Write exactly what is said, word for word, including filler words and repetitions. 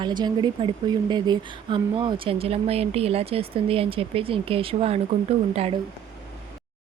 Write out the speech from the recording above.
జంగిడి పడిపోయి ఉండేది. అమ్మో, చెంచలమ్మ ఏంటి ఇలా చేస్తుంది అని చెప్పి కేశవ అనుకుంటూ ఉంటాడు.